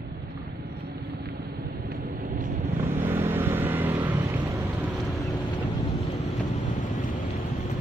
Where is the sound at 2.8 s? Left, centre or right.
Centre.